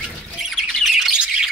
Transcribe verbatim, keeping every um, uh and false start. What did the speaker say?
(no speech)